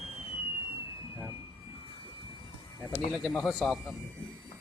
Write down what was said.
ครับ แต่ตอนนี้เราจะมาทดสอบกับ